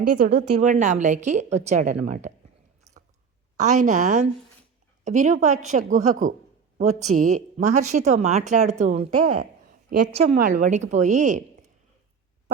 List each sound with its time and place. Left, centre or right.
0.2 s speech: right
0.6 s speech: right
2.9 s biting: centre
3.6 s speech: right
10.2 s speech: right